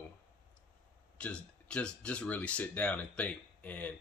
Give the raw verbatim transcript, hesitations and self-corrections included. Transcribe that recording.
Just, just, just really sit down and think and.